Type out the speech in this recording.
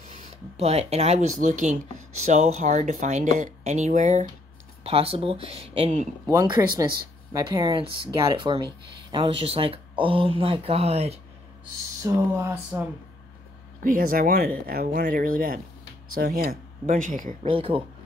And I was looking so hard to find it anywhere possible. And one Christmas, my parents got it for me. And I was just like, oh my god, so awesome. Because I wanted it. I wanted it really bad. So yeah, Boneshaker, really cool.